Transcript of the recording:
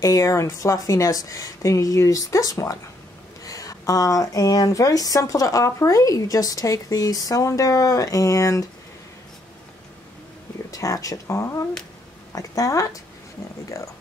air and fluffiness, then you use this one. And very simple to operate. You just take the cylinder and you attach it on like that. There we go.